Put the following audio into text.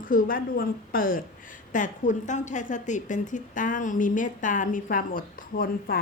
คือว่าดวงเปิด แต่คุณต้องใช้สติเป็นที่ตั้ง มีเมตตา มีความอดทนฝ่า